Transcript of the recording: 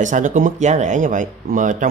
Tại sao nó có mức giá rẻ như vậy mà trong